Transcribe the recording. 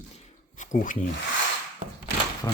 В кухні.